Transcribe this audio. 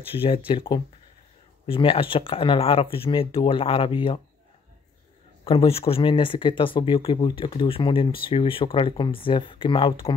التشجيعات ديالكم وجميع اشقائنا العرب في جميع الدول العربية. كنبغي نشكر جميع الناس اللي كيتصلوا بيا وكيبغيو يتأكدوا واش منير مسفيوي. شكرا لكم بزاف. كما عاودتكم.